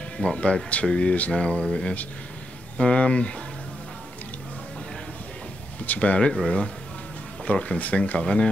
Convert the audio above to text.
What, about 2 years now, whatever it is. That's about it, really, that I can think of, anyhow.